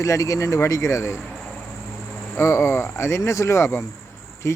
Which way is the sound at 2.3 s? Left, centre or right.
Left.